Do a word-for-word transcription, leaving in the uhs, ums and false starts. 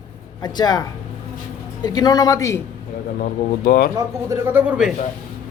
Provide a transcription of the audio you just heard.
আচ্ছা, এর কি নর না মাদি? এটা নর কবুতর। নর কবুতরের কত পড়বে?